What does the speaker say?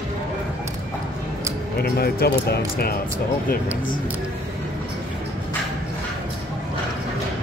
What are my double downs now? It's the whole difference.